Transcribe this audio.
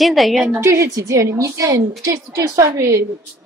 进的院呢？这是几进？一进，这算是。